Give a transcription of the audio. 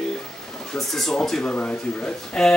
That's the salty variety, right?